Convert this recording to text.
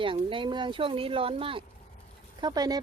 อย่างในเมืองช่วงนี้ร้อนมาก เข้าไปใน